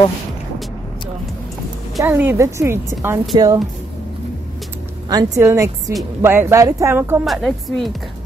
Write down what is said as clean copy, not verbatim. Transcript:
So can leave the tree until next week. But by the time I come back next week,